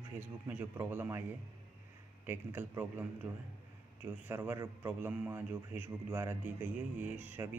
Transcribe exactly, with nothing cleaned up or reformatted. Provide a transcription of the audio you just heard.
Facebook में जो problem आई है, टेक्निकल प्रॉब्लम जो है, जो सर्वर प्रॉब्लम जो फेसबुक द्वारा दी गई है, ये सभी।